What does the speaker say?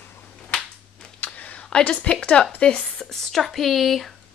I just picked up this strappy